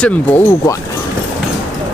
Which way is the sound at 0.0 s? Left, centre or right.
Centre.